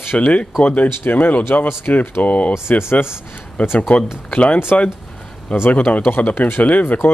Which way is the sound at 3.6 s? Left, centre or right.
Left.